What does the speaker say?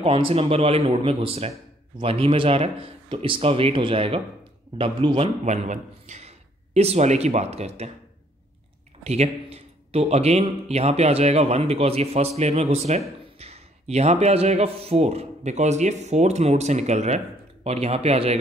कौन से नंबर वाले नोड में घुस रहा है, 1 ही में जा रहा है, तो इसका वेट हो जाएगा W1 1 1। इस वाले की बात करते हैं, ठीक है। तो अगेन यहाँ पे आ जाएगा 1 because ये फर्स्ट लेयर में घुस रहा है, यहाँ पे आ जाएगा 4 because ये फोर्थ नोड से निकल रहा है, और यहाँ पे आ जाएगा।